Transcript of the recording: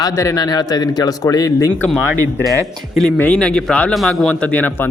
ಆದರೆ ನಾನು ಹೇಳ್ತಾ ಇದ್ದೀನಿ, ಕೇಳಿಸ್ಕೊಳ್ಳಿ. ಲಿಂಕ್ ಮಾಡಿದರೆ ಇಲ್ಲಿ ಮೇಯ್ನಾಗಿ ಪ್ರಾಬ್ಲಮ್ ಆಗುವಂಥದ್ದು ಏನಪ್ಪ.